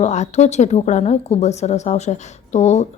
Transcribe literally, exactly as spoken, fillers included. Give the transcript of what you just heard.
આથો છે ઢોકળાનો એ ખૂબ જ સરસ આવશે. તો.